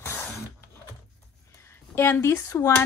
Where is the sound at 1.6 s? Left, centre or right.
Centre.